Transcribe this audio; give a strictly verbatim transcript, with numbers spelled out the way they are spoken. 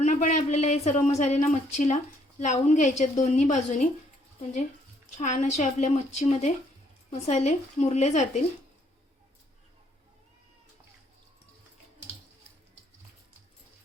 पूर्णपणे आपल्याला हे सर्व मसाले ना मच्छीला लावून घ्यायचे दोन्ही बाजूनी, म्हणजे छान असे आपल्या मच्छीमध्ये मसाले मुरले जातील.